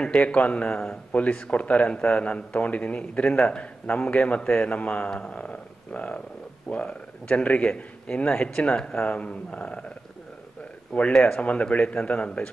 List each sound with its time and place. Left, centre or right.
0.0 s speech: centre
0.7 s speech: centre
1.1 s speech: left
10.9 s speech: left
11.1 s speech: centre
11.4 s speech: left